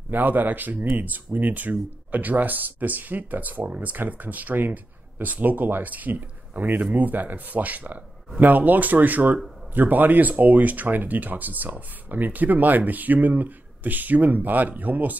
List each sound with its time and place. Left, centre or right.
0.1 s speech: right